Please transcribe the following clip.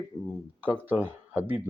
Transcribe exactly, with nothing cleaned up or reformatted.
М, Как-то обидно.